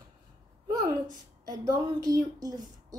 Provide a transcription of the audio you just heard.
Once a donkey is